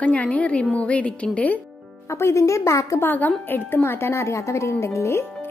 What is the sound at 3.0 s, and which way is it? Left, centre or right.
A woman's voice, left.